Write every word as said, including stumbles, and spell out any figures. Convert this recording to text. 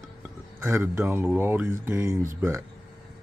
I had to download all these games back.